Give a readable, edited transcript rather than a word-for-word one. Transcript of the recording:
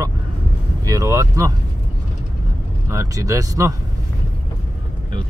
Vjerovatno. Znači desno. Evo.